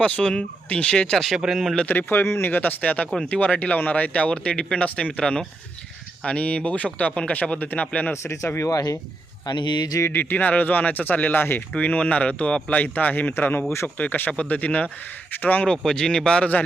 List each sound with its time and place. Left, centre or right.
0.0 s speech: centre
1.1 s speech: centre
1.9 s speech: left
2.5 s speech: left
8.1 s speech: left
10.1 s speech: left
10.3 s speech: left
11.7 s speech: left
15.6 s speech: centre